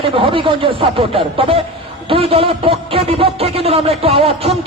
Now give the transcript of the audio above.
হবিগঞ্জের সাপোর্টার। তবে দুই দলের পক্ষে বিপক্ষে কিন্তু আমরা একটু আওয়াজ শুনতে।